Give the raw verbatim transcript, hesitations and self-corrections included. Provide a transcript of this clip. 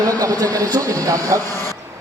เรากลับมาเจอกันในช่วงกิจกรรมครับ